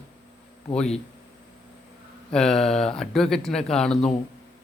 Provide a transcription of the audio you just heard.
പോയി അഡ്വക്കേറ്റിനെ കാണുന്നു.